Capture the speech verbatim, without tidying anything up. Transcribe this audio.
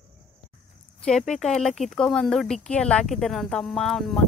ಚೇಪೆಕಾಯಿ ಎಲ್ಲ ಕಿತ್ಕೊಂಬಂದು ಡಿಕ್ಕಿಯಲ್ಲಿ ಹಾಕಿದ್ದಾರೆ ನನ್ನ ತಮ್ಮ, ಅವನ.